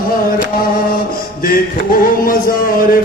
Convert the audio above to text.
देखो मज़ार।